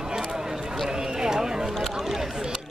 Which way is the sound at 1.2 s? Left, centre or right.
Centre.